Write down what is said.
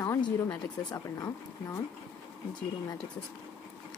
நான் zero matrices அப்படின்னா, நான் ஜீரோ மேட்ரிக்ஸஸ்.